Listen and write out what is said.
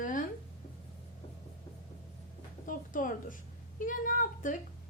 Doktordur. Yine ne yaptık?